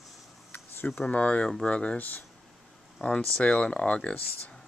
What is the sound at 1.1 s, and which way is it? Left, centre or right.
Speech, left.